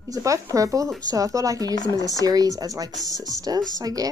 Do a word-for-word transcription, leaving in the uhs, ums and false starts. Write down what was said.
These are both purple, so I thought I could use them as a series as like sisters, I guess.